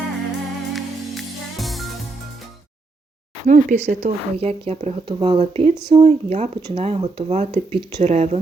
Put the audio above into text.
Ну і після того, як я приготувала піцу, я починаю готувати підчеревину.